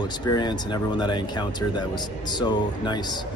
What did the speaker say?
Experience and everyone that I encountered that was so nice.